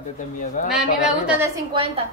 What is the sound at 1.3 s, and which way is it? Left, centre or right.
Speech, centre.